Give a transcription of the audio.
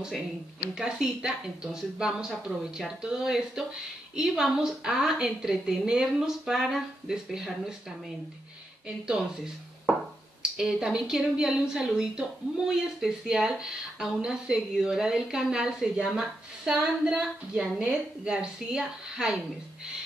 En casita, entonces vamos a aprovechar todo esto y vamos a entretenernos para despejar nuestra mente. Entonces, también quiero enviarle un saludito muy especial a una seguidora del canal, se llama Sandra Janet García Jaimes.